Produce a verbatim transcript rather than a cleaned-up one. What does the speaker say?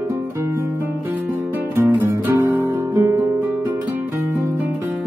(no speech)